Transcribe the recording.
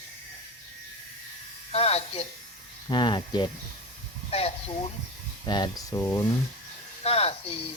57 57 80 80 54.